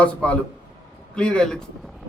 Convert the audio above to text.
Glass పాలు క్లియర్గా వెళ్ళి.